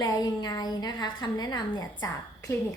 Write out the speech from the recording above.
แลยังไงนะคะคำแนะนำเนี่ยจากคลินิก